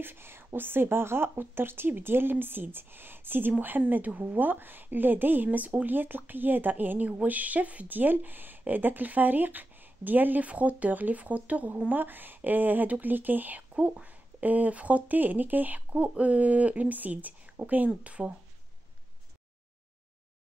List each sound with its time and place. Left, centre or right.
0.0 s a woman's voice: right